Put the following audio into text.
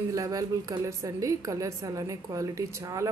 ఇందులో available colours అండి. Colours అలానే క్వాలిటీ చాలా.